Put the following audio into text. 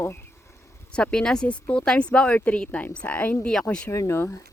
Sa Pinas is 2 times ba or 3 times? Ay, hindi ako sure, no?